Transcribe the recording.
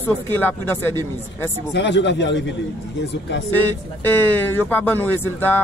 Sof ke la prudence est de mise. Mèsi bokou. Sa radyografi a revele? Gen zo k kase? E yo pa ban nou rezilta.